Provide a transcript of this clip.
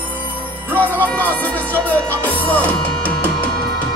Round of applause for Miss Jamaica, Miss World.